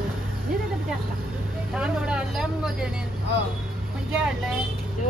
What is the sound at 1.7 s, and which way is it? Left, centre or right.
A woman's voice, centre.